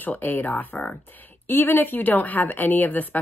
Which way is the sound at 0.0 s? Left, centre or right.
Left.